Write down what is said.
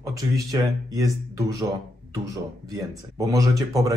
Oczywiście jest dużo, dużo więcej, bo możecie pobrać